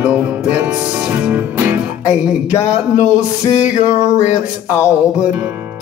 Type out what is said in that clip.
No bets, ain't got no cigarettes, all but.